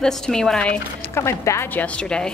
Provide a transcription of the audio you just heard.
This to me when I got my badge yesterday.